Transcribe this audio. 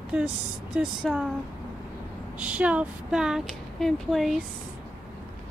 This shelf back in place.